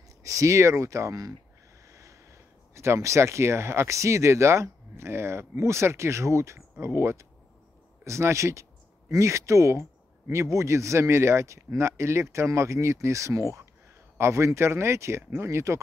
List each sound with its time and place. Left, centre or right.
0.2 s speech: right
1.9 s speech: right
14.1 s speech: right